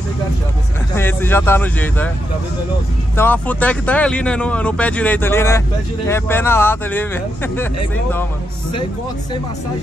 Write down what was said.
Esse já tá no jeito, é? Tá bem melhorzinho. Então a Futec tá ali, né? No pé direito ali, né? Pé direito, é pé na lata ali, velho. É sem dó, mano. Sem corte, sem massagem.